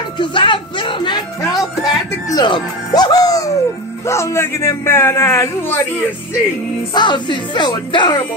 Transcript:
Because I'm feeling that telepathic love. Woohoo! Oh, look at them brown eyes. What do you see? Oh, she's so adorable.